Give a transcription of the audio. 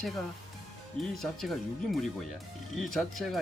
이 자체가 유기물이고, 예. 이 자체가.